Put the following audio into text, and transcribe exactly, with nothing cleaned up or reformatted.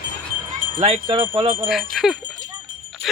Like કરો, follow કરો.